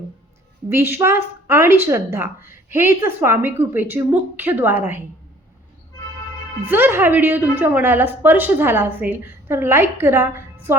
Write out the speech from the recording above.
विश्वास आणि श्रद्धा हेच स्वामी कृपेचे मुख्य द्वार आहे. जर हा व्हिडिओ तुमच्या मनाला स्पर्श झाला असेल तर लाईक करा.